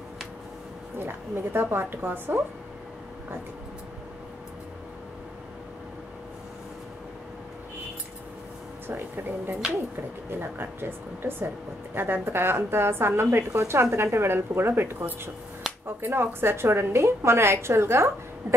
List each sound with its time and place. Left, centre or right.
0.9 s speech: right
8.8 s speech: right
15.7 s a sound: centre
16.0 s speech: right